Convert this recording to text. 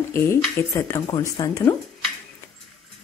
A የተሰጠን constant ነው።